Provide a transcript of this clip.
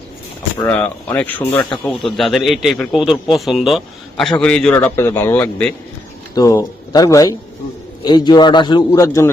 আপনারা অনেক সুন্দর একটা কবুতর, যাদের এই টাইপের কবুতর পছন্দ আশা করি এই জোড়াটা আপনাদের ভালো লাগবে। তো তারেক ভাই, এই জোড়াটা আসলে উড়ার জন্য।